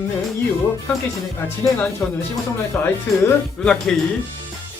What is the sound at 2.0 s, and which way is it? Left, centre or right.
Speech, left.